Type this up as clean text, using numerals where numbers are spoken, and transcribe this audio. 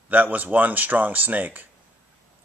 That was one strong snake.